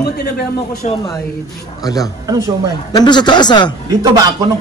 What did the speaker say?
Mo tinabihan mo ko siomay. Ala. Anong siomay? Nandun sa taas ah. Dito ba ako nung